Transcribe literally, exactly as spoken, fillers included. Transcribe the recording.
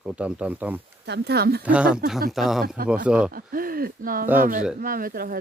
Tam, tam, tam, Tam, tam. Tam, tam, tam, bo to No, Dobrze. mamy, mamy trochę.